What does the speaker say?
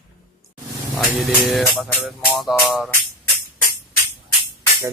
Lagi di tempat servis motor.